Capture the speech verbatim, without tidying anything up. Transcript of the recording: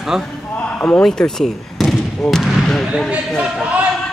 Huh? I'm only thirteen. Oh, that, that is.